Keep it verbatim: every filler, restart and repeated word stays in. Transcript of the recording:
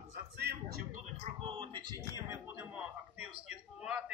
За цим, чи будуть враховувати, чи ні, ми будемо актив слідкувати.